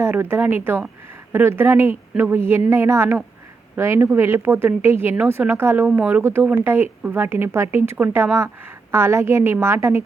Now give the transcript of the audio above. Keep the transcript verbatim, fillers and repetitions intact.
రుద్రాణితో, రుద్రాణి నువ్వు ఎన్నైనా అను, రేణుకు వెళ్ళిపోతుంటే ఎన్నో సునకాలు మోరుగుతూ ఉంటాయి, వాటిని పట్టించుకుంటామా? అలాగే నీ మాటని.